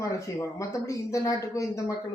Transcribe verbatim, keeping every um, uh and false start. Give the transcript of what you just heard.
வேலை செய்வாங்க. மற்றபடி இந்த நாட்டுக்கோ இந்த மக்களுக்கோ.